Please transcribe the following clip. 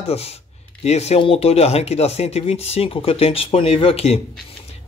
Esse é o motor de arranque da 125 que eu tenho disponível aqui.